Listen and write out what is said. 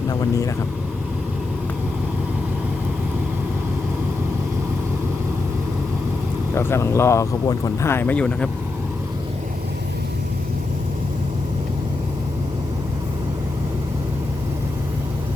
ณวันนี้นะครับ ก็กำลังรอขบวนขนถ่ายมาอยู่นะครับ